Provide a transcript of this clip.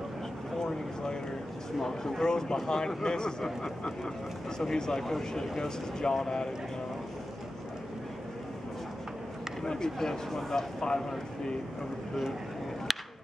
4 innings later, Smokes him. Throws behind, misses him. So he's like, oh shit, Ghost is jawing at it, you know. Next pitch went about 500 feet over the boot.